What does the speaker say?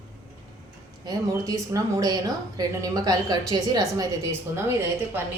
3 తీసుకున్నాం, 3 అయ్యాను. 2 నిమ్మకాయలు కట్ చేసి రసం అయితే తీసుకుందాం. ఇదైతే పన్నీర్.